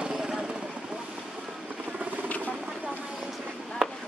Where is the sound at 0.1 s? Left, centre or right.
Centre.